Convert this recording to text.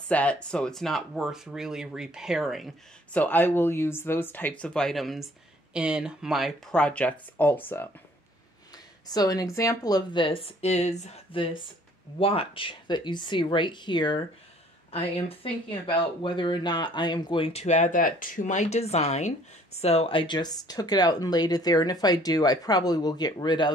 Set, so it's not worth really repairing. So I will use those types of items in my projects also. So an example of this is this watch that you see right here. I am thinking about whether or not I am going to add that to my design. So I just took it out and laid it there. And if I do, I probably will get rid of